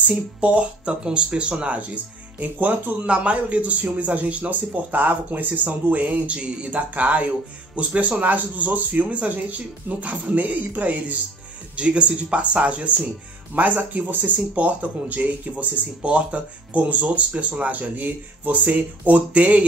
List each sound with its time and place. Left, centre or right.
0.1 s speech: right
3.1 s speech: right
6.9 s speech: right
8.2 s speech: right
11.7 s speech: right
18.7 s speech: right